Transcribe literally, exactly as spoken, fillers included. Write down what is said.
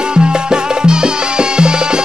(no speech)